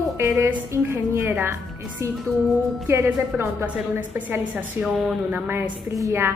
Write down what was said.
Eres ingeniera, si tú quieres de pronto hacer una especialización, una maestría,